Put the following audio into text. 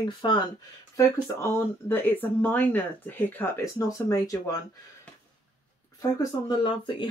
Fun. Focus on that it's a minor hiccup, it's not a major one. Focus on the love that you